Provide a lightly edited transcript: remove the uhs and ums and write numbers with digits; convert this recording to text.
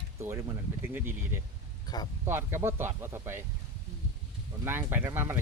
ตัวเด้มื้อนั้นเป็นตาเงิดอีหลีเด้ ครับ ตอดก็บ่ตอดว่าต่อไป นั่งไปนั่งมามัน